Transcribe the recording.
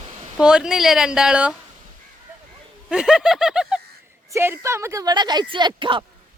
പോരുന്നില്ലേ രണ്ടാളോ? ചെരുപ്പ് നമുക്ക് ഇവിടെ കഴിച്ചു വെക്കാം.